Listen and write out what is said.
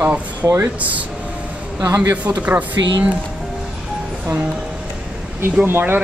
Auf Holz. Dann haben wir Fotografien von Igor Mahler.